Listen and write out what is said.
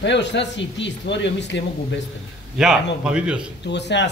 Pa evo šta si ti stvorio, misle mogu bez tebe. Ja? Pa vidio sam. To sam ja.